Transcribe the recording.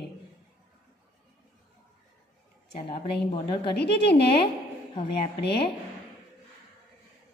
ચાલો, આપણે અહીં બોર્ડર કરી દીધી ને. હવે આપણે